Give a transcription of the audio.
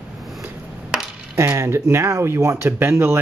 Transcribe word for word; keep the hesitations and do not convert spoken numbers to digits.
And now you want to bend the leg.